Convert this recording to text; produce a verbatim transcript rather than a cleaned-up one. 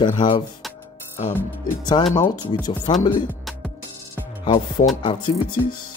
Can have um, a time out with your family, have fun activities.